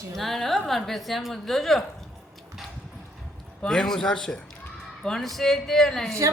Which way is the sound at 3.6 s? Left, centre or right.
Centre.